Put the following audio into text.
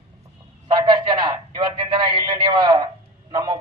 ಸಾಕಷ್ಟು ಜನ ಇವತ್ತಿನ ದಿನ ಇಲ್ಲಿ ನೀವು ನಮ್ಮ.